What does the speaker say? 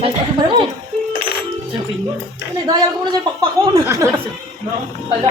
Sabi niya. Ano, dayal ko na sa pakpakon. No?